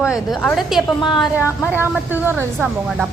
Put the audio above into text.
പോയത്. അവിടെ എത്തിയപ്പോൾ മരാമത്ത് എന്ന് പറഞ്ഞൊരു സംഭവം കണ്ടു.